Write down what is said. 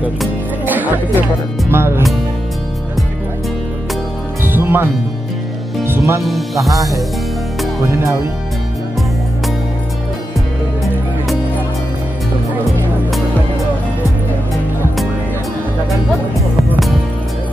हमार सुमन, सुमन कहाँ है? कोई ना हुई।